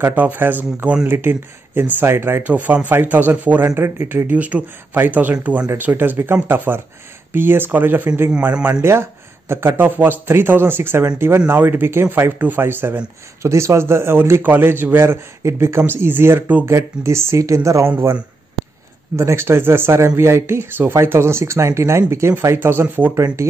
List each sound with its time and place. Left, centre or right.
0.0 s speech: right
2.4 s speech: right
17.8 s speech: right
19.1 s speech: right
23.1 s speech: right